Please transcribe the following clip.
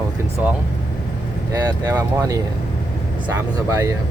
ขึ้นสอง แต่ว่าหม้อนี่ สามสบายครับ